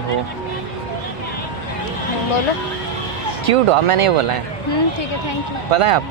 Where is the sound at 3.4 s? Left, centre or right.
Right.